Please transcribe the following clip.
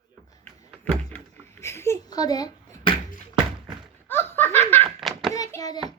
Hadi. Direkt yerde.